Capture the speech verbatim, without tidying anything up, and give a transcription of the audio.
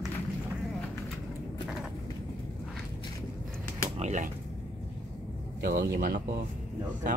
Mấy lần. Trời ơi, gì mà nó có.